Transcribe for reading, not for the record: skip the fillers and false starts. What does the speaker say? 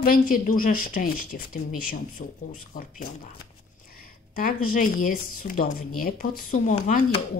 Będzie duże szczęście w tym miesiącu u Skorpiona. Także jest cudownie. Podsumowanie u